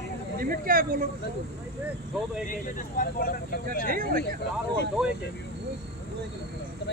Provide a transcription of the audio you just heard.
Limit क्या है बोलो? 2 2 1 1 4 ओवर 2 1 1।